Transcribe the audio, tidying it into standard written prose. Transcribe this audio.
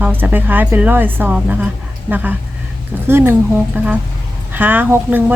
เขาจะไปขายเป็นร้อยสอบนะคะ ก็คือ16นะคะ หา61บ่